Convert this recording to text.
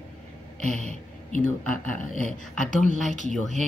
I don't like your hair.